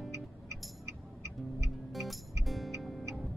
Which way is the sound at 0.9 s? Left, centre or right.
Right.